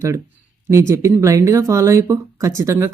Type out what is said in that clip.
నేను చెప్పింది బ్లైండ్గా ఫాలో అయిపో, ఖచ్చితంగా.